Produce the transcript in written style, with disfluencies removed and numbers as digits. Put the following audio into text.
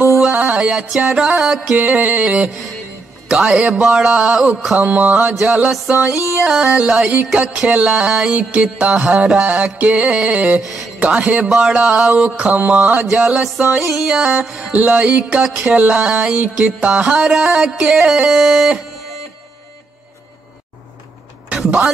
बुआ चरा के। काहे बड़ा उखमा जल सैया लइका खेलाई कि तहरा के। काहे बड़ा उखमा जल सैया लइका खेलाई कि तहरा के।